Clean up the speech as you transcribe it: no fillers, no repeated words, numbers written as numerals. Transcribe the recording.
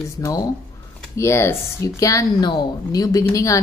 No, yes, you can know. New beginning.